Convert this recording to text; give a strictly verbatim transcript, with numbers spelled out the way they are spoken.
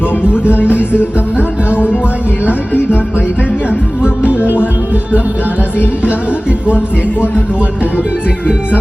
ผู้ไทยสืบตำนานเอาไว้หลายปีผ่านไปแฟนยังว่ามวนลำกาลสินกาเจ็ดคนเสียงกวนนวลเสียงขึ้นซับ